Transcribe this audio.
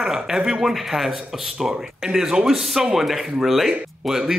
Everyone has a story. And there's always someone that can relate, or at least